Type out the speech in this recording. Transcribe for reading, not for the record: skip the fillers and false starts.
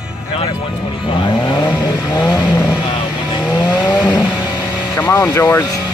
Not at 125. Come on, George.